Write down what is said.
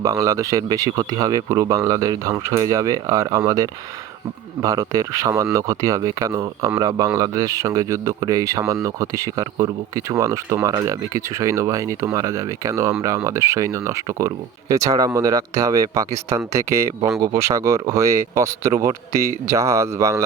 বাংলাদেশের বেশি ক্ষতি হবে, পুরো বাংলাদেশ ধ্বংস হয়ে যাবে, আর আমাদের ভারতের সামান্য ক্ষতি হবে। কেন আমরা বাংলাদেশের সঙ্গে যুদ্ধ করে এই সামান্য ক্ষতি স্বীকার করব? কিছু মানুষ তো মারা যাবে, কিছু সৈন্যবাহিনী তো মারা যাবে, কেন আমরা আমাদের সৈন্য নষ্ট করব? এছাড়া মনে রাখতে হবে, পাকিস্তান থেকে বঙ্গোপসাগর হয়ে অস্ত্রভর্তি জাহাজ বাংলা।